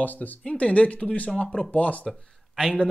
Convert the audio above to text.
Entender que tudo isso é uma proposta, ainda